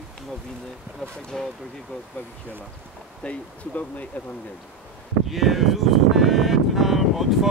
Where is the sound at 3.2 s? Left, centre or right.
Left.